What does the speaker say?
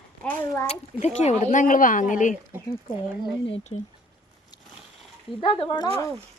ഇതൊക്കെ എവിടുന്ന നിങ്ങൾ വാങ്ങല്? ഇതൊക്കെ ഓൺലൈനായിട്ട്. ഇതത് വേണോ?